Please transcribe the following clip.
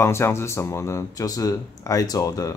方向是什么呢？就是 I 轴的。